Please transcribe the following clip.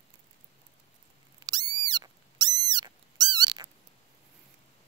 (no speech)